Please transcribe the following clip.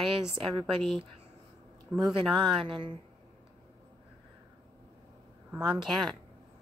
Is everybody moving on and mom can't?